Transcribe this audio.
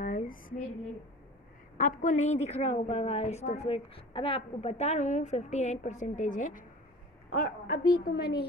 Guys. आपको नहीं दिख रहा होगा गाइस, तो फिर अब मैं आपको बता रहा हूँ 59% है। और अभी तो मैंने।